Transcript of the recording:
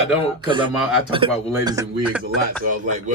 I don't, because I talk about ladies in wigs a lot, so I was like, well.